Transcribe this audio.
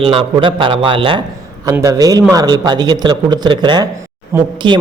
கூட பரவாயில்ல, அந்த வேல்மாறல் பதிகத்தில் கொடுத்துருக்கிற முக்கிய.